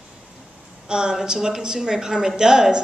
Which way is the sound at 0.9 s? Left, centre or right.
Right.